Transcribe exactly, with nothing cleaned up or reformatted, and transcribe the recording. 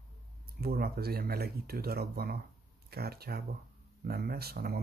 Warm-up, ez ilyen melegítő darab van a kártyába. Nem ez, hanem a.